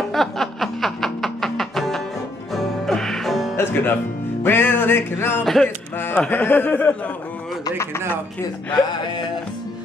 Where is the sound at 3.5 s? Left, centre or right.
Left.